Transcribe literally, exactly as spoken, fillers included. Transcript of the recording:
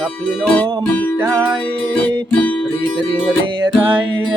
ลับคืนอ้อมใจ รีตริงเรไร